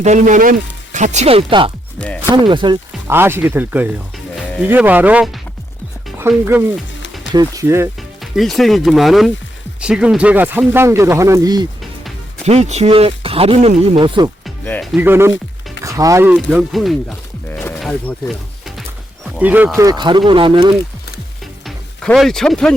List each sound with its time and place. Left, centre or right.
0.0 s speech: right
2.0 s speech: centre
2.3 s speech: right
8.2 s speech: centre
12.5 s speech: right
14.4 s music: centre
14.9 s speech: centre
16.5 s a sound: centre
19.4 s speech: centre
21.6 s music: centre